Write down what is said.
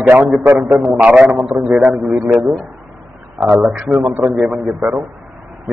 ఏమని చెప్పారంటే, నువ్వు నారాయణ మంత్రం చేయడానికి వీల్లేదు, ఆ లక్ష్మీ మంత్రం చేయమని చెప్పారు.